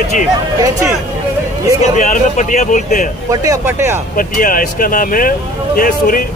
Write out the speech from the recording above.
कैची। कैची। इसको बिहार में पटिया बोलते हैं। पटिया, पटिया। पटिया इसका नाम है। ये सूरी।